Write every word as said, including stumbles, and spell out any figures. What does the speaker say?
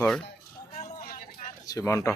Srimanta.